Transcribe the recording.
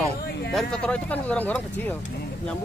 Dari Totoro itu kan gorong-gorong kecil, nyambung.